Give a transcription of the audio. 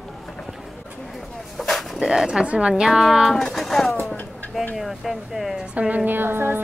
네, 잠시만요. 메뉴 쌤. 잠시만요.